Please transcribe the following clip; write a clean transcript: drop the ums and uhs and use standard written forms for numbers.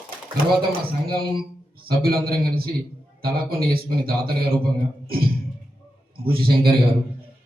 తర్వాత మా సంఘం సభ్యులందరం కలిసి తలా కొన్ని వేసుకుని దాతలుగా రూపంగా భూషి శంకర్ గారు,